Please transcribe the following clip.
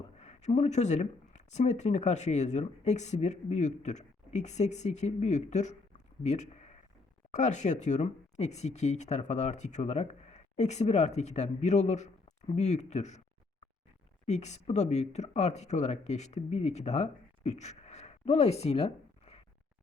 Şimdi bunu çözelim. Simetrini karşıya yazıyorum. Eksi 1 büyüktür. X eksi 2 büyüktür 1. Karşıya atıyorum. Eksi 2'yi iki tarafa da artı 2 olarak. Eksi 1 artı 2'den 1 olur. Büyüktür. X bu da büyüktür. Artı 2 olarak geçti. 1 2 daha 3. Dolayısıyla